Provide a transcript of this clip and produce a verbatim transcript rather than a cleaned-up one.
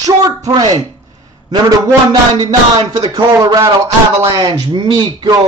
Short print, number to one ninety-nine for the Colorado Avalanche, Mikko.